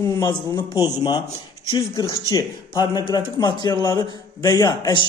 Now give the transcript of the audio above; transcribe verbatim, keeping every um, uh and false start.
Toxunulmazlığını pozma, iki yüz qırx iki pornoqrafik materialları və ya əşya.